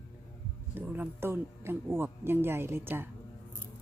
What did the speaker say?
ดูลำต้นยังอวบยังใหญ่เลยจ้ะ